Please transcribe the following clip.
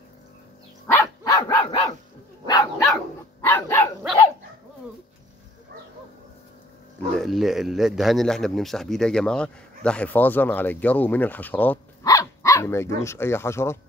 الدهان اللي إحنا بنمسح بيه ده يا جماعة ده حفاظا على الجرو من الحشرات، ان ما يجيلوش اي حشرة.